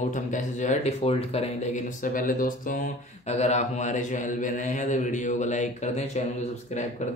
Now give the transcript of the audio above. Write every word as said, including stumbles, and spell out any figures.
हम कैसे जो है डिफ़ॉल्ट करें। लेकिन उससे पहले दोस्तों, अगर आप हमारे चैनल पे नए हैं तो वीडियो को लाइक कर दें, चैनल को सब्सक्राइब कर दें।